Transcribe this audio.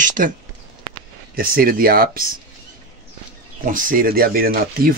Esta é cera de apis com cera de abelha nativa.